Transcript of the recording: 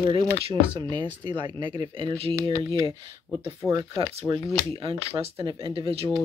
They want you in some nasty, like, negative energy here. Yeah, with the Four of Cups, where you will be untrusting of individuals.